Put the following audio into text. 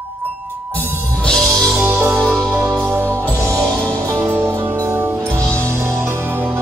(no speech)